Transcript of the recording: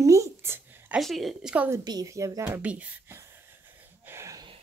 Meat. Actually, it's called this beef. Yeah, we got our beef.